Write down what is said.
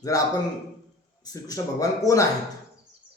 जर आपण श्रीकृष्ण भगवान कोण आहेत?